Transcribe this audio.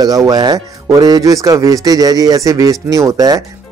लगा हुआ है। और ये जो इसका वेस्टेज है ये ऐसे वेस्ट नहीं होता है।